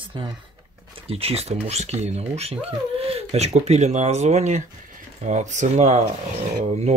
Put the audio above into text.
Такие чисто мужские наушники. Значит, купили на Озоне. Цена.